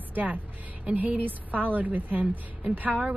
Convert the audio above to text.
Death, and Hades followed with him, and power.